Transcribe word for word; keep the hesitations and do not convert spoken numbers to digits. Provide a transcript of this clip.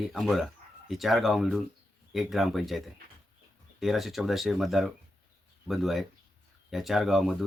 अंबोरा ही चार गाव मिळून एक ग्रामपंचायत आहे. तेराशे चौदाशे मतदार बंधू आहेत. या चार गावामधून.